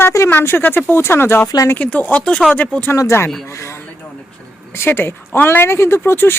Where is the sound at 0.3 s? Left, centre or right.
Left.